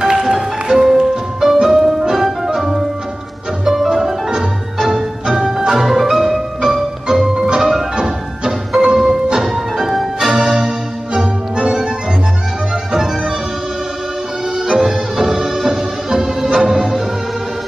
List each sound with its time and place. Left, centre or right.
0.0 s music: centre
11.1 s music: right
12.9 s music: centre
14.6 s music: centre